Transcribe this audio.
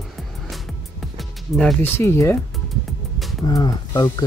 Now if you see here, focus.